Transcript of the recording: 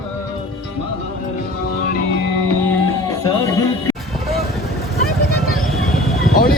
Holi.